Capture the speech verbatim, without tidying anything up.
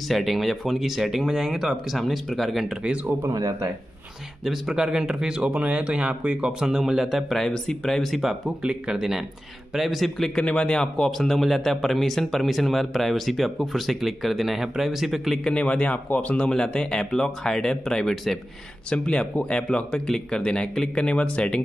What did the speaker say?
Setting में। जब phone की सेटिंग में जाएंगे तो आपके सामने इस प्रकार का इंटरफेस ओपन हो जाता है। जब इस प्रकार का इंटरफेस ओपन हो जाए तो यहाँ आपको एक ऑप्शन मिल जाता है प्राइवेसी। प्राइवेसी पर आपको क्लिक कर देना है। प्राइवेसी पर क्लिक करने के बाद यहाँ आपको ऑप्शन मिल जाता है परमिशन। परमिशन के बाद प्राइवेसी पे आपको फिर से क्लिक कर देना है। प्राइवेसी पे क्लिक करने के बाद यहाँ आपको ऑप्शन मिल जाते हैं app lock, hide app, private app. Simply आपको ऐप लॉक पे क्लिक कर देना है। क्लिक करने के बाद सेटिंग।